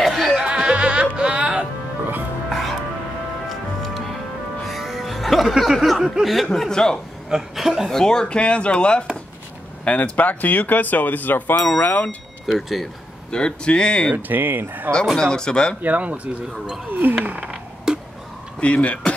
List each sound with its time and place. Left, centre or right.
0.0 s music: centre
0.4 s music: centre
2.5 s music: centre
6.2 s speech: centre
6.7 s speech: centre
7.2 s chuckle: centre
7.9 s speech: centre; by 12.2 s left
12.5 s speech: centre
13.3 s speech: centre
14.1 s speech: right
15.1 s speech: centre
15.8 s speech: right
17.4 s a sound: centre
18.6 s speech: left